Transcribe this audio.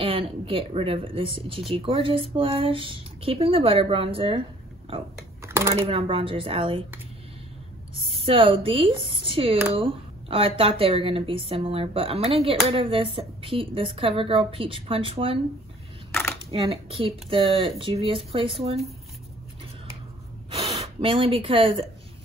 And get rid of this Gigi Gorgeous blush. Keeping the butter bronzer. Oh, we're not even on bronzers, Allie. So these two, oh, I thought they were gonna be similar, but I'm gonna get rid of this CoverGirl Peach Punch one and keep the Juvia's Place one. Mainly because